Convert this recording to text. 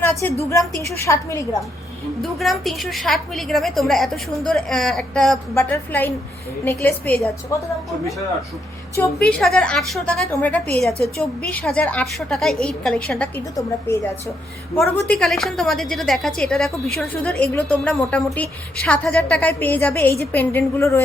আছে 2 গ্রাম 360 মিলিগ্রাম। 2 গ্রাম 360 মিলিগ্রামে তোমরা এত সুন্দর একটা বাটারফ্লাই নেকলেস পেয়ে যাচ্ছ। কত দাম পড়বে? 24,800। 24,800 টাকায় তোমরা এটা পেয়ে যাচ্ছ। 24,800 টাকায় এই কালেকশনটা কিন্তু তোমরা পেয়ে যাচ্ছ। পরবর্তী কালেকশন তোমাদের যেটা দেখাচ্ছি, এটা দেখো ভীষণ সুন্দর। এগুলো তোমরা মোটামুটি 7,000 টাকায় পেয়ে যাবে। এই যে পেন্ডেন্টগুলো রয়েছে।